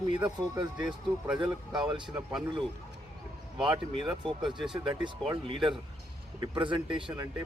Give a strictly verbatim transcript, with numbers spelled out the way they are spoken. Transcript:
మీద ఫోకస్ చేస్తూ ప్రజలకు కావాల్సిన పనులు వాటి మీద ఫోకస్ చేసి that is called leader representation అంటే.